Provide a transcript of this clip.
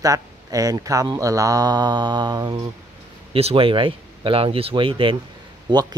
That and come along this way, right? Along this way, then walking.